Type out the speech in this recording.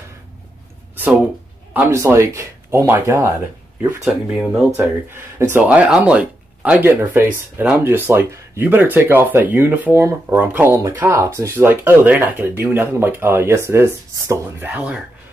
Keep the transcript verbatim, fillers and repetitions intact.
So I'm just like, oh my God, you're pretending to be in the military. And so I, I'm like, I get in her face and I'm just like, you better take off that uniform or I'm calling the cops. And she's like, oh, they're not gonna do nothing. I'm like, uh, yes, it is. Stolen valor.